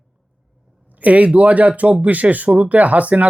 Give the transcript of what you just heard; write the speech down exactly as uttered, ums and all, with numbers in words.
এই দু হাজার চব্বিশের শুরুতে হাসিনা।